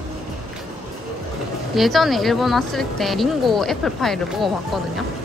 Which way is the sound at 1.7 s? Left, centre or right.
Centre.